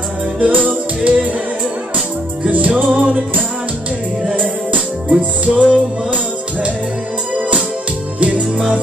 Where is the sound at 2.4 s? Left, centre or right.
Right.